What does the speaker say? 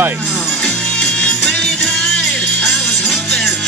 When he died, I was hoping.